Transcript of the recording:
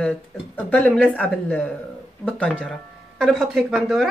تضل ملزقه بالطنجره. أنا بحط هيك بندورة.